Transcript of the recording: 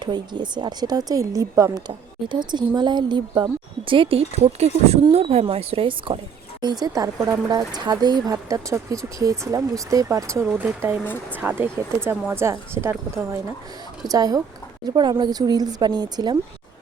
হয়ে গিয়েছে। আর সেটা হচ্ছে এই লিপ বামটা। এটা হচ্ছে হিমালয়ের লিপ বাম, যেটি ঠোঁটকে খুব সুন্দরভাবে ময়শ্চারাইজ করে। এই যে তারপর আমরা ছাদেই ভাত টাত সব কিছু খেয়েছিলাম। বুঝতেই পারছো রোদের টাইমে ছাদে খেতে যা মজা সেটা আর কোথাও হয় না। তো যাই হোক, এরপর আমরা কিছু রিলস বানিয়েছিলাম।